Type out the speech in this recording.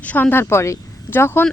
সন্ধ্যার পরে যখন।